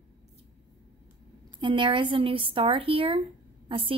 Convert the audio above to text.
And there is a new start here. I see.